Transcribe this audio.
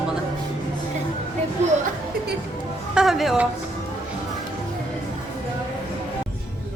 Ve bu. Ve o.